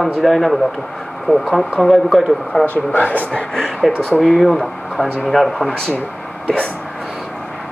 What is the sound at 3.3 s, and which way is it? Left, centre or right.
Speech, centre.